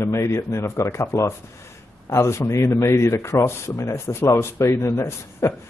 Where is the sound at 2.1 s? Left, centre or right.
Left.